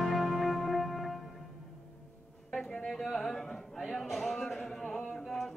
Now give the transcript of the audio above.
अयं मुहूर्तो।